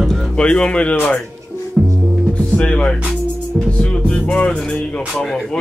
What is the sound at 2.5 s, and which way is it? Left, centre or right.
Speech, centre.